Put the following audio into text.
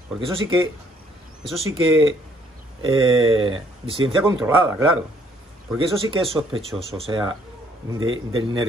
Porque eso sí que disidencia controlada, claro. Porque eso sí que es sospechoso, o sea, del